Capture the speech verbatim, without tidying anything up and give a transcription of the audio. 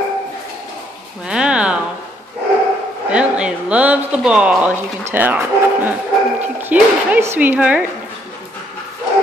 Wow. Bentley loves the ball, as you can tell. Huh. Too cute. Hi, sweetheart.